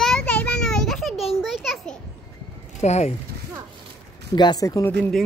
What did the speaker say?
যাইবা না, ওই গাছে ডেঙ্গু হইতাছে। তাই? গাছে কোনোদিন।